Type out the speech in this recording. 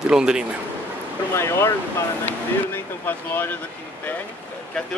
De Londrina. O maior do Paraná inteiro, né? Então com as lojas aqui no térreo, que até